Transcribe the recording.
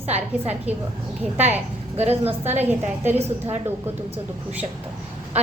सारखी सारखी घेताय, गरज नसताना घेताय, तरीसुद्धा डोकं तुमचं दुखू शकतं.